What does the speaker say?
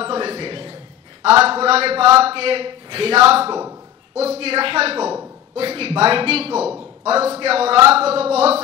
में से। आज कुरान पाक के गिलाफ को, उसकी रहल को, उसकी बाइंडिंग को और उसके औराक को तो बहुत।